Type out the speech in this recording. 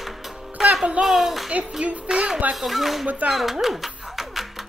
Clap along if you feel like a room without a roof.